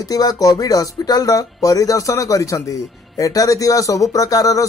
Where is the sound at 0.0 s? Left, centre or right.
Left.